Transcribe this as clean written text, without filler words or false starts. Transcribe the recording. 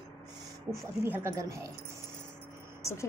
उफ, अभी भी हल्का गर्म है। सूखी।